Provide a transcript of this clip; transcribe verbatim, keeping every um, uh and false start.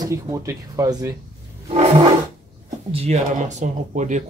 O que que eu vou ter que fazer de armação para poder.